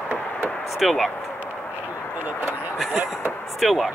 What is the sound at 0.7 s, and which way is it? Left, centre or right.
Speech, centre.